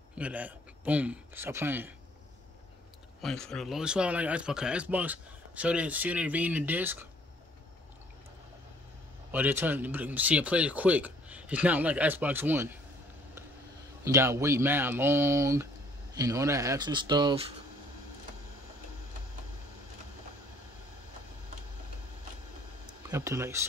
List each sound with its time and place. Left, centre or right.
0.2 s speech: centre
3.2 s speech: centre
9.3 s speech: centre
14.0 s speech: centre
23.0 s speech: centre